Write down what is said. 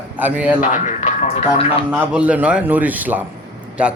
আমি এলাম, তার নাম না বললে নয়, নুর ইসলাম।